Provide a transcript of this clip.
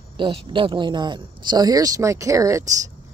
Definitely not. So here's my carrots.